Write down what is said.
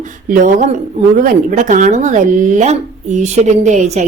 ലോകം മുഴുവൻ ഇവിടെ കാണുന്നതെല്ലാം ഈശ്വരന്റെ